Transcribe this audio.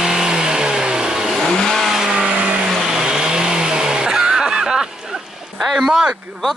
Hey Mark, wat